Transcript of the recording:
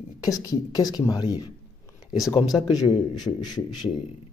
Qu'est-ce qui m'arrive? Et c'est comme ça que